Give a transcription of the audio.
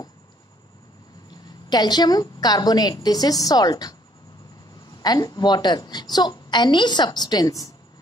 Calcium carbonate, this is salt and water. So any substance